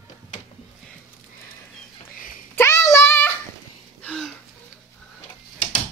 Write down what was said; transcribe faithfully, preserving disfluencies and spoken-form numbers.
Tyler!